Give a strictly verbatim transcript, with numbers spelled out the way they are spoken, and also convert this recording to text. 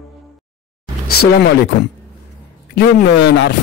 السلام عليكم. اليوم نعرف.